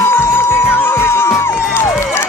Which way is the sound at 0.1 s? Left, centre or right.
Left.